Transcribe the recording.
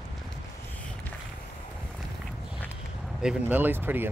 Even Millie's pretty